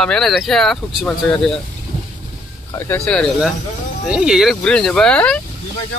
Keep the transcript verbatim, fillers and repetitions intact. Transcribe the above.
लामाया नायजाखाया सखि मानसि गारिया खारखायासै गारियालाय। ओइ गेगेरे गुरै होनजोब्बाय।